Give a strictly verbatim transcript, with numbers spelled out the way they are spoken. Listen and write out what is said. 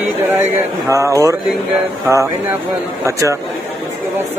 Dragon. हाँ, और? Linger. हाँ। पाइनएप्पल। अच्छा। उसके बाद।